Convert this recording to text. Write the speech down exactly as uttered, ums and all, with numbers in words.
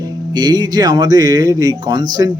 এই যে আমাদের এই কনসেন্ট্রেশন।